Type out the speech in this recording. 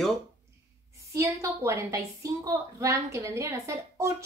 145 rand, que vendrían a ser 8